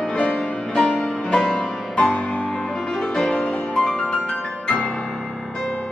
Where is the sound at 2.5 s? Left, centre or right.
Left.